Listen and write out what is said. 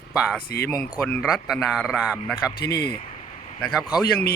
ป่าศรีมงคลรัตนารามนะครับที่นี่ นะครับเขายังมี